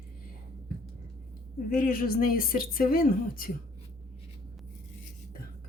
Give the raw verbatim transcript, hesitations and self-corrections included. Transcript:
Виріжу з неї серцевину оцю. Так.